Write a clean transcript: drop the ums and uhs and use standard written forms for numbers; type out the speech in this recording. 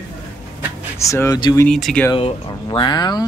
So do we need to go around?